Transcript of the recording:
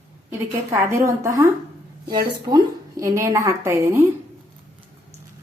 ಇದಕ್ಕೆ ಕಾದಿರುವಂತಹ 2 ಸ್ಪೂನ್ ಎಣ್ಣೆಯನ್ನು ಹಾಕ್ತಾ ಇದ್ದೀನಿ.